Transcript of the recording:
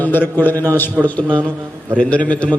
అందరికి కూడా నేను ఆశపడుతున్నాను. మరి ఎందు నిమిత్తము.